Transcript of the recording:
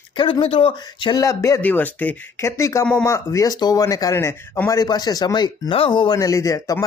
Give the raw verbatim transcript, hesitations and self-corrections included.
ખેડૂત મિત્રો, છેલ્લા બે દિવસથી ખેતી કામોમાં વ્યસ્ત હોવાને કારણે અમારી પાસે સમય ન હોવાને લીધે તમારા.